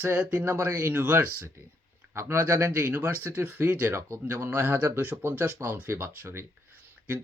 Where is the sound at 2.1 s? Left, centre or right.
Right.